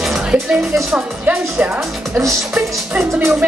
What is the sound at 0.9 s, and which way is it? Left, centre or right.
Speech, centre.